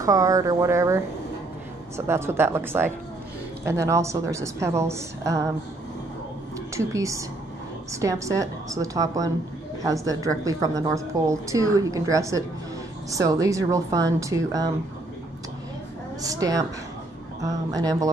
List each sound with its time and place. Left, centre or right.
0.0 s a woman's voice: centre
2.0 s a woman's voice: centre
6.7 s a woman's voice: centre
16.2 s a woman's voice: centre